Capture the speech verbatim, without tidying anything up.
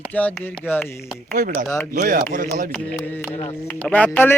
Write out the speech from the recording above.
চাঁদের গায়ে ওই বেটা দাগ লইয়া পরে চালাবি। লেগেছে। সবাই হাততালি।